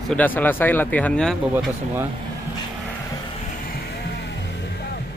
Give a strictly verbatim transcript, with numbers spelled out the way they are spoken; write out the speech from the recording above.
Sudah selesai latihannya, Bobotoh semua.